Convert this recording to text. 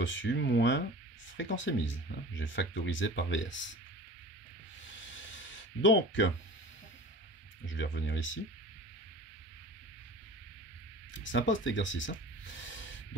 Reçue moins fréquence émise. J'ai factorisé par VS. Donc, je vais revenir ici. Sympa cet exercice, hein.